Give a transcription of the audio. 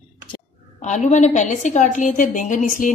आलू मैंने पहले से काट लिए थे, बैंगन इसलिए।